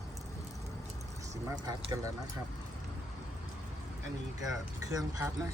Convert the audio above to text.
สิมาผัดกันแล้วนะครับ อันนี้ก็เครื่องผัดนะ